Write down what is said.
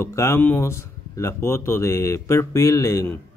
Colocamos la foto de perfil en